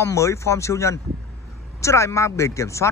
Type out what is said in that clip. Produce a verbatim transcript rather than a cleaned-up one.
Mới form siêu nhân. Chiếc này mang biển kiểm soát.